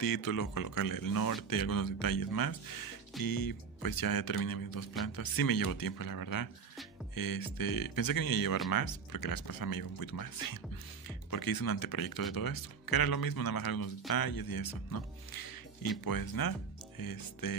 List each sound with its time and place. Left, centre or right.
0.0 s speech: left